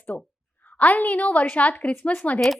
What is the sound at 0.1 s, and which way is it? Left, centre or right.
A woman's voice, left.